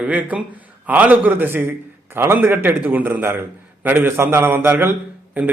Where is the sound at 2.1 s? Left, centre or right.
Right.